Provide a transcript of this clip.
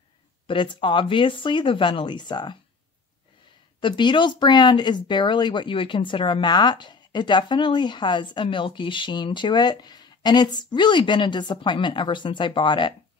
But it's obviously the Venalisa. The Beetles brand is barely what you would consider a matte. It definitely has a milky sheen to it, and it's really been a disappointment ever since I bought it.